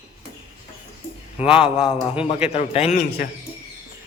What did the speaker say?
વાહ વાહ વાહ, હું બાકી તારું ટાઈમિંગ છે.